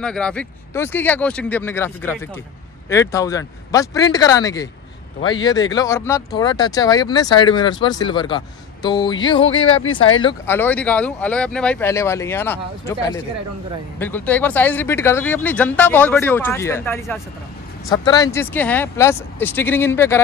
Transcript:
Graphic, तो इसकी क्या कॉस्टिंग थी अपने ग्राफिक की? 8000 बस प्रिंट कराने के। तो भाई ये देख लो, और अपना थोड़ा टच है भाई अपने साइड मिरर्स पर सिल्वर का। तो ये हो गई भाई अपनी side look. Alloy दिखा दूं, अलॉय अपने भाई पहले वाले ही है ना, हाँ, जो पहले थे। बिल्कुल। तो एक बार साइज रिपीट कर दो क्योंकि अपनी जनता बहुत बड़ी हो चुकी है। 45 17 इंचेस के हैं, प्लस स्टिकरिंग इन पे करा।